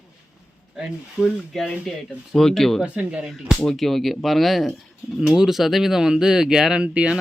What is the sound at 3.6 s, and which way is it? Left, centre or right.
A man's voice, centre.